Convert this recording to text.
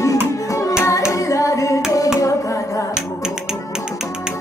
마리아를 데려가다오.